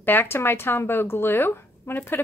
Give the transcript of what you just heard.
Back to my Tombow glue. I'm going to put a